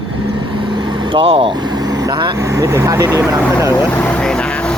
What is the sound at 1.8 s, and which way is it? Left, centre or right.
Vehicle, right.